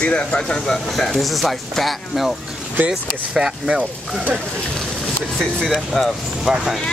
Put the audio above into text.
See that 5 times fat. This is like fat milk. This is fat milk. See that 5 times.